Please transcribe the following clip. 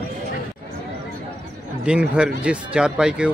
दिन भर जिस चारपाई के।